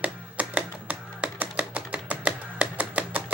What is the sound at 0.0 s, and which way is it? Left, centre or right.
Music, right.